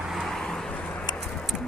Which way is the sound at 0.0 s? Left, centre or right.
Centre.